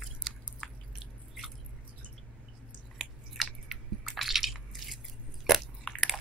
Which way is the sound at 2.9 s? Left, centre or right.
Centre.